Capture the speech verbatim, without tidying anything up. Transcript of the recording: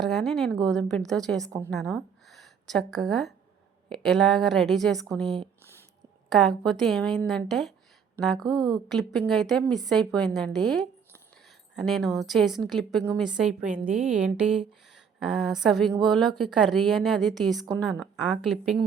కానీ నేను గోధుమ పిండితో చేసుకుంటున్నాను. చక్కగా ఇలాగ రెడీ చేసుకుని, కాకపోతే ఏమైందంటే నాకు క్లిప్పింగ్ అయితే మిస్ అయిపోయిందండి. నేను చేసిన క్లిప్పింగ్ మిస్ అయిపోయింది. ఏంటి, సర్వింగ్ బౌల్లోకి కర్రీ అని అది తీసుకున్నాను. ఆ క్లిప్పింగ్.